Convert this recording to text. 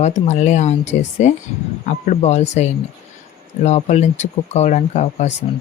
తర్వాత మళ్ళీ ఆన్ చేస్తే అప్పుడు బాల్స్ వేయండి. లోపల నుంచి కుక్ అవ్వడానికి అవకాశం ఉంటుంది.